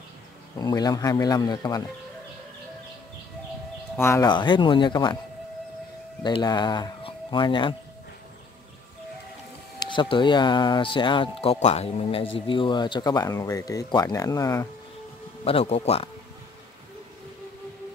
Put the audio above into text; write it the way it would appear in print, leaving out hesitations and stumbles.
15 25 rồi các bạn ạ. Hoa lở hết luôn nha các bạn. Đây là hoa nhãn. Sắp tới sẽ có quả thì mình lại review cho các bạn về cái quả nhãn bắt đầu có quả.